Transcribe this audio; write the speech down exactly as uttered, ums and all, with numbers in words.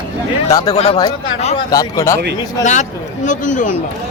দাঁতে কটা ভাই? দাঁত কটা? দাঁত নতুন জোয়ান।